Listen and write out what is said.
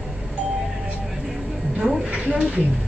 Doors closing.